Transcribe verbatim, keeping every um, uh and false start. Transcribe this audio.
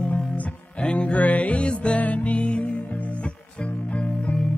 And graze their knees.